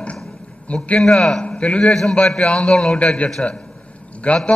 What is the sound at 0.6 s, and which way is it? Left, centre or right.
Speech, left.